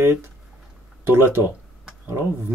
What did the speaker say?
tohleto. Ano, v